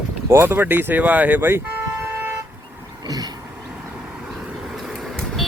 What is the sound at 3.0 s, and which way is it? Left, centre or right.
Vehicle, right.